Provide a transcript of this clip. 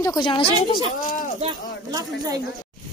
तो जाना चाहिए।